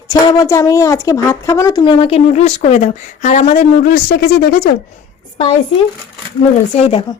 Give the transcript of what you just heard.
ছেলে বলছে আমি আজকে ভাত খাবো না, তুমি আমাকে নুডলস করে দাও। আর আমাদের নুডলস রেখেছি, দেখেছো, স্পাইসি নুডলস, এই দেখো।